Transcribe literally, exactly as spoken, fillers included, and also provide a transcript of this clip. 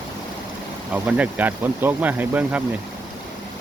เอาบรรยากาศฝนตกมาให้เบิ่งครับนี่